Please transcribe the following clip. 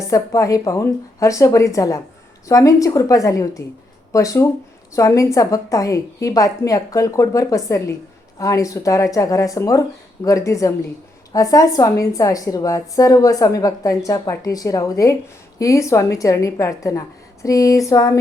नरसप्पा हे पाहून हर्षभरीत झाला. स्वामींची कृपा झाली होती. पशु स्वामींचा भक्त आहे ही बातमी अक्कलकोटभर पसरली आणि सुताराच्या घरासमोर गर्दी जमली. असा स्वामींचा आशीर्वाद सर्व स्वामी भक्तांच्या पाठीशी राहू दे ही स्वामीचरणी प्रार्थना. श्री स्वामी.